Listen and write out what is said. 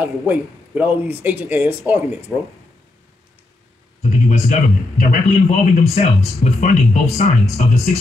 Out of the way with all these ancient ass arguments, bro. Of the U.S. government, directly involving themselves with funding both sides of the